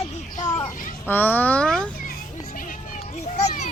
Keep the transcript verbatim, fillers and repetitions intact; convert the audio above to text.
Dito. 어. Dito.